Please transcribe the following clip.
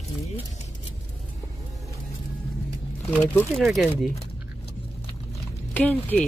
Cookies? You want cookies or candy? Candy.